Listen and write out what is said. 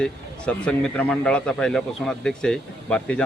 सत्संग मित्र मंडळाचा पहिल्यापासून अध्यक्ष आहे. भारतीय.